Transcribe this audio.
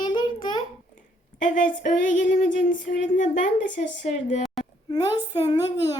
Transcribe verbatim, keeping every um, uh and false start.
Gelirdi. Evet, öyle gelemeyeceğini söylediğinde ben de şaşırdım. Neyse, ne diyeyim.